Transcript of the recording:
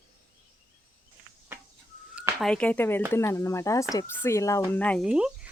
పైకైతే వెళ్తున్నాను అనమాట. స్టెప్స్ ఇలా ఉన్నాయి.